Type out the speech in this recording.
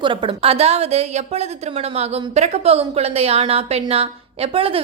கூறப்படும். அதாவது எப்பொழுது திருமணமாகும், பிறக்கப் போகும் குழந்தை ஆணா பெண்ணா, எப்பொழுது